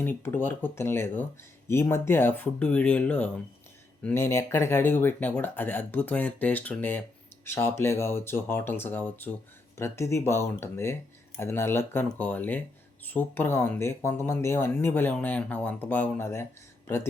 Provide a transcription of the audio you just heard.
నేను ఇప్పటి వరకు తినలేదు. ఈ మధ్య ఫుడ్ వీడియోల్లో నేను ఎక్కడికి అడుగు పెట్టినా కూడా అది అద్భుతమైన టేస్ట్ ఉండే షాపులే కావచ్చు, హోటల్స్ కావచ్చు, ప్రతిదీ బాగుంటుంది. అది నా లక్ అనుకోవాలి. సూపర్గా ఉంది. కొంతమంది ఏం అన్నీ భలే ఉన్నాయి అంటున్నావు, అంత బాగున్నదే ప్రతి.